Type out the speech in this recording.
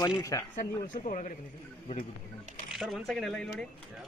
ಒಂದು ನಿಮಿಷ. ಸರ್, ನೀವು ಒಂದು ಸ್ವಲ್ಪ ಒಳಗಡೆ ಬನ್ನಿ. ಬಿಡಿ ಬಿಡಿ. ಸರ್, ಒಂದು ಸೆಕೆಂಡ್, ಎಲ್ಲ ಇಲ್ಲಿ ನೋಡಿ.